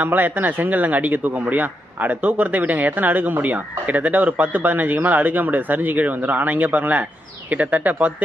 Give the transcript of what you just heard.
நம்மளாம் எத்தனை செங்கல்லங்க அடிக்க தூக்க முடியும்? அட தூக்குறதை விடுங்க, எத்தனை அடுக்க முடியும்? கிட்டத்தட்ட ஒரு 10-15க்கு மேலே அடுக்க முடியாது, சரிஞ்சு கீழே வந்துடும். ஆனால் இங்கே பாருங்களேன், கிட்டத்தட்ட 10